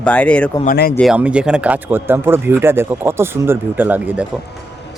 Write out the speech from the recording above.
বাইরে এরকম মানে যে আমি যেখানে কাজ করতাম পুরো ভিউটা দেখো, কত সুন্দর ভিউটা লাগছে দেখো।